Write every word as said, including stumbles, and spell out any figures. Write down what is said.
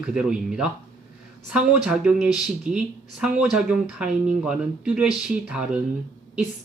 그대로입니다. 상호작용의 시기, 상호작용 타이밍과는 뚜렷이 다른 its.